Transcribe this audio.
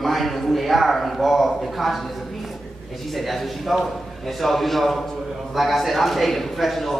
Reminding them who they are and involve the consciousness of people. And she said that's what she told me. And so, you know, like I said, I'm taking professional.